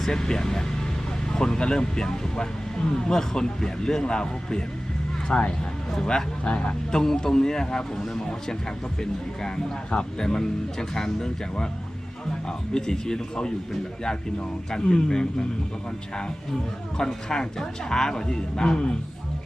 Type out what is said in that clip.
เซตเปลี่ยนเนี่ย คนก็เริ่มเปลี่ยนถูกป่ะ อืม เมื่อคนเปลี่ยนเรื่องราวก็เปลี่ยน ใช่ฮะ ถูกป่ะ ใช่ฮะ ตรงนี้นะครับผมเลยมองว่าเชียงคานก็เป็นเหมือนกัน ครับ แต่มันเชียงคานเนื่องจากว่าวิถีชีวิตของเขาอยู่เป็นแบบญาติพี่น้องการเปลี่ยนแปลงต่างๆมันก็ค่อนช้า อืม ค่อนข้างจะช้ากว่าที่อื่นบ้าง อืม